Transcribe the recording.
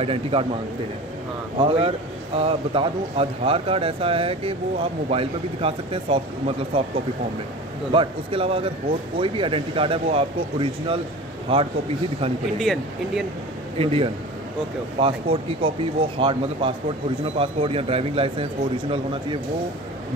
Identity card मांगते हैं। हाँ। अगर बता दूं, आधार कार्ड ऐसा है कि वो आप मोबाइल पर भी दिखा सकते हैं, सॉफ्ट मतलब soft copy form में, बट उसके अलावा अगर और कोई भी आइडेंटिटी कार्ड है वो आपको original hard copy ही दिखानी पड़ेगी। Indian. Okay. Passport की कॉपी वो हार्ड, मतलब passport, original passport या ड्राइविंग लाइसेंस वो ओरिजिनल होना चाहिए, वो।